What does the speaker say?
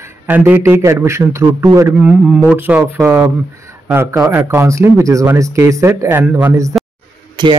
And they take admission through two modes of counseling, which is one is KSET and one is the KIET.